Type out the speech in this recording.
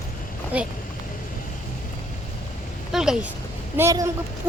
അതെ. അപ്പോൾ ഗൈസ്, നേരെ നമുക്ക്.